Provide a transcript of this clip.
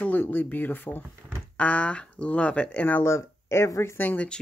Absolutely beautiful. I love it. And I love everything that you